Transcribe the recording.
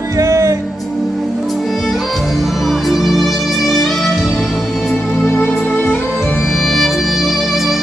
8.